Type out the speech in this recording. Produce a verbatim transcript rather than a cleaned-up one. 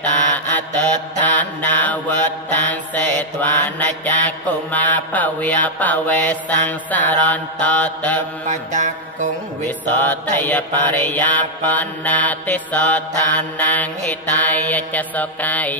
ตาอตถานาวัตังเสตวานาจักขุมาภเวปเวสังสารนตตม ปจักกุง วิสทยปริยาปนาติสทานังหิตายจะสกาย